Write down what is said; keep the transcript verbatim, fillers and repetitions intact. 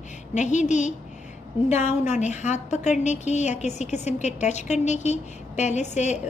नहीं दी, ना उन्होंने हाथ पकड़ने की या किसी किस्म के टच करने की। पहले से।